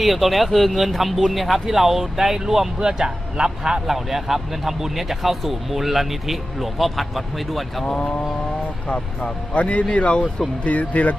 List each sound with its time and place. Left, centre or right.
0.0 s speech: centre
3.8 s speech: centre
7.9 s speech: left